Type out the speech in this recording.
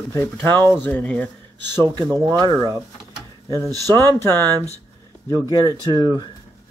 Paper towels in here, soaking the water up. And then sometimes you'll get it to